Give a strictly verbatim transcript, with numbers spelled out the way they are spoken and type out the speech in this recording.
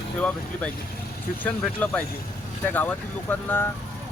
सेवा भेटली पाहिजे, शिक्षण भेटलं पाहिजे त्या गावातील लोकांना.